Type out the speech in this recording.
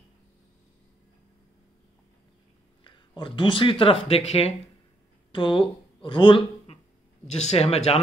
और दूसरी तरफ देखें तो रोल जिससे हमें जाना।